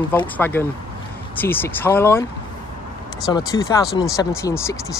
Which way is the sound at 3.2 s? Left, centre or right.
Centre.